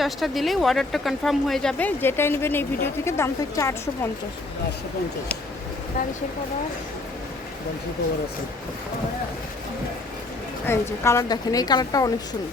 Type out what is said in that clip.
চার্জটা দিলেই অর্ডারটা কনফার্ম হয়ে যাবে। যেটাই নেবেন এই ভিডিও থেকে, দাম থাকছে 850। 850। বালিশের কভার। বালিশের কভার আছে। এই যে কালার দেখেন, এই কালারটা অনেক সুন্দর।